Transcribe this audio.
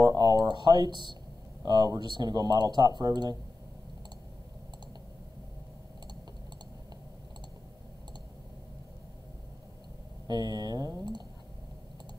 Our height, we're just going to go model top for everything. And